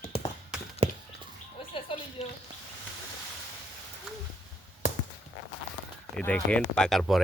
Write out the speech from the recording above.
এই দেখেন পাকার পরে।